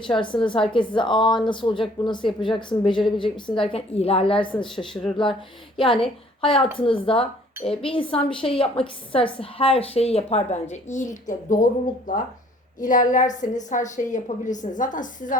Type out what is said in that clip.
Açarsınız. Herkes size aa nasıl olacak bu, nasıl yapacaksın, becerebilecek misin derken ilerlersiniz, şaşırırlar. Yani hayatınızda bir insan bir şey yapmak isterse her şeyi yapar bence. İyilikle, doğrulukla ilerlerseniz her şeyi yapabilirsiniz. Zaten size